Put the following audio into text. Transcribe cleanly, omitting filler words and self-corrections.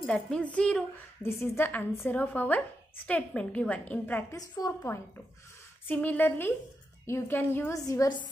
That means 0. This is the answer of our statement given in practice 4.2. Similarly, you can use your